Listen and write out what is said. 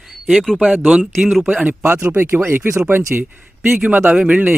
1 रुपया, 2, 3 रुपये आणि 5 रुपये किंवा 21 रुपयांची पीक विमा दावे मिळणे.